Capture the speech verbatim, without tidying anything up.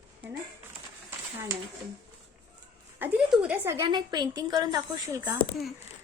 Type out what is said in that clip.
है ना? छान आहे ते. आधी तू उद्या सगळ्यांना एक पेंटिंग करून दाखवशील का?